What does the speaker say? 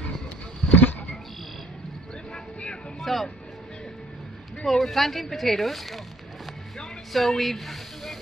So, well, we're planting potatoes. So we've